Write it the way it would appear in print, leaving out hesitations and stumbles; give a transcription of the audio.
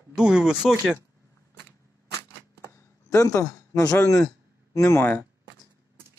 Дуги високі. Тента, на жаль, немає.